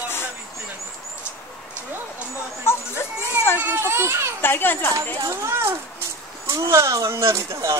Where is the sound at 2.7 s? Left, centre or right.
Left.